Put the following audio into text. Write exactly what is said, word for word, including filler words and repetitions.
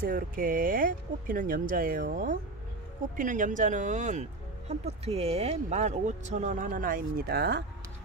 이렇게 꽃피는 염자예요. 꽃피는 염자는 한 포트에 만 오천 원 하는 아이입니다.